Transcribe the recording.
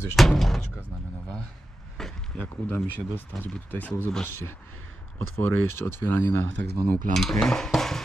Jeszcze tabliczka znamionowa. Jak uda mi się dostać, bo tutaj są, zobaczcie, otwory, jeszcze otwieranie na tak zwaną klamkę.